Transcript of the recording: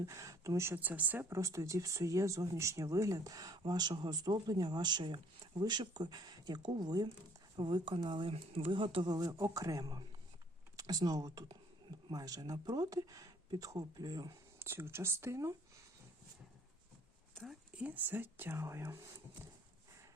Тому що це все просто зіпсує зовнішній вигляд вашого оздоблення, вашої вишивки, яку ви виконали, виготовили окремо. Знову тут майже напроти підхоплюю цю частину, так, і затягую.